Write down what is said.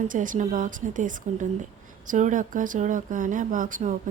చేసిన బాక్స్ని తీసుకుంటుంది. చూడక్క చూడక్క అని ఆ బాక్స్ని ఓపెన్.